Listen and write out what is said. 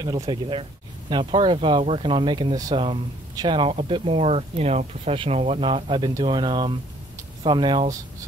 And it'll take you there. Now, part of working on making this channel a bit more, you know, professional and whatnot, I've been doing thumbnails.